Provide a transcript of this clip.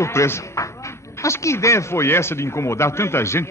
Surpreso. Mas que ideia foi essa de incomodar tanta gente?